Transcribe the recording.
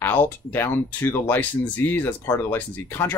out down to the licensees as part of the licensee contract.